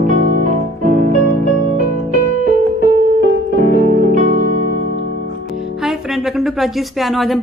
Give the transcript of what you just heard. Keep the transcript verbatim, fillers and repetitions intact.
Hi friend, welcome to Prachi's Piano. आज हम।